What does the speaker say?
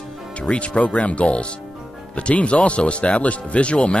to reach program goals. The teams also established visual